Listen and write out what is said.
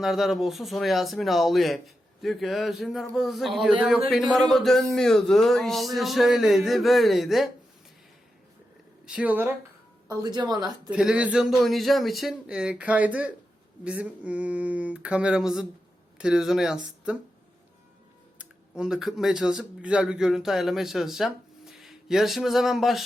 Araba olsun, sonra Yasemin ağlıyor hep. Diyor ki ya senin araba hızlı gidiyordu. Yok Ağlayanları benim araba görüyoruz. dönmüyordu. İşte Ağlayanları şöyleydi, görüyoruz. böyleydi. Şey olarak Alacağım anahtarı. Televizyonda oynayacağım için kaydı bizim kameramızı televizyona yansıttım. Onu da kırpmaya çalışıp güzel bir görüntü ayarlamaya çalışacağım. Yarışımız hemen başlıyor.